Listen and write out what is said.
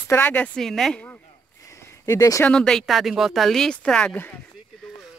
Estraga assim, né? E deixando deitado igual tá ali, estraga.